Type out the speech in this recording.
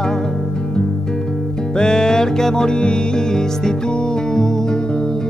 Perché moristi tu?